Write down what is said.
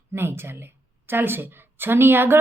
નહીં ચાલે, ચાલશે. 6ની આગળ.